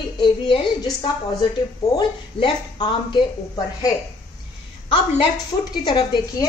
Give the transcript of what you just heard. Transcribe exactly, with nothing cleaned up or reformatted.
A V L जिसका positive pole left arm के ऊपर है। अब लेफ्ट फुट की तरफ देखिए।